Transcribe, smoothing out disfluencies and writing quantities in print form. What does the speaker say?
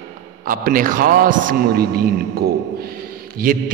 अपने ख़ास मुरीदीन को ये।